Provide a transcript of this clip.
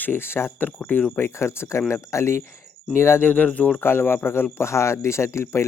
176 कोटी रुपये खर्च करण्यात आले. नीरा देवधर जोड कालवा प्रकल्प हा देशातील पहिला.